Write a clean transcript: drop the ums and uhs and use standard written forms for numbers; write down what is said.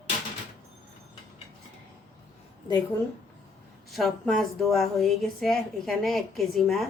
দেখুন সব মাছ ধোয়া হয়ে গেছে। এখানে 1 কেজি মাছ।